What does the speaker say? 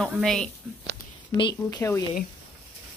Not meat. Meat will kill you.